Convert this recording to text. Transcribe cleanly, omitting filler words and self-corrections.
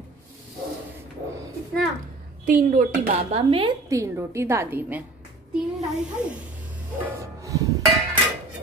कितना? 3 रोटी बाबा में, 3 रोटी दादी में। 3 दादी खा ली।